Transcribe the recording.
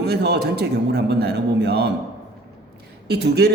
에서 전체 경우를 한번 나눠보면 이 두 개를.